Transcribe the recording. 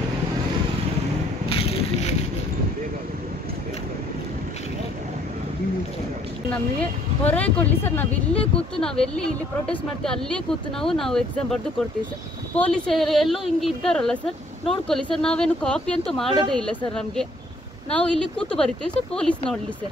ನಮಗೆ ಹೊರಗೆ ಕೊಡಲಿ ಸರ್, ನಾವು ಇಲ್ಲೇ ಕೂತು, ನಾವೆಲ್ಲಿ ಇಲ್ಲಿ ಪ್ರೊಟೆಸ್ಟ್ ಮಾಡ್ತೀವಿ ಅಲ್ಲೇ ಕೂತು ನಾವು ಎಕ್ಸಾಮ್ ಬರೆದು ಕೊಡ್ತೀವಿ ಸರ್. ಪೊಲೀಸ್ ಎಲ್ಲೋ ಹಿಂಗೆ ಇದ್ದಾರಲ್ಲ ಸರ್, ನೋಡ್ಕೊಳ್ಳಿ ಸರ್. ನಾವೇನು ಕಾಪಿ ಅಂತೂ ಮಾಡೋದೇ ಇಲ್ಲ ಸರ್. ನಮಗೆ ನಾವು ಇಲ್ಲಿ ಕೂತು ಬರಿತೀವಿ ಸರ್, ಪೊಲೀಸ್ ನೋಡಲಿ ಸರ್.